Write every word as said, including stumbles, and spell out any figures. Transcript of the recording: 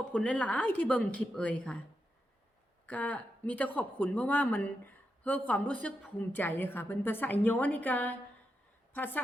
อบคุณหลายๆที่เบิ่งคลิปเอ่ยค่ะ ก็มีแต่ขอบคุณเพราะว่ามันเพิ่มความรู้สึกภูมิใจค่ะ เป็นภาษาญ้อนี่ก็ ภาษา